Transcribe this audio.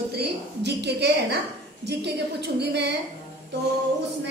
GK के है ना, जीके के पूछूंगी मैं तो उसमें।